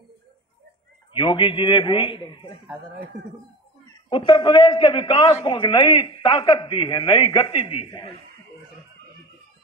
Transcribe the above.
योगी जी ने भी उत्तर प्रदेश के विकास को एक नई ताकत दी है, नई गति दी है।